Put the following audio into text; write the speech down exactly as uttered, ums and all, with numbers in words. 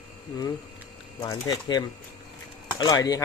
อืม หวานเผ็ดเค็ม อร่อยดีครับ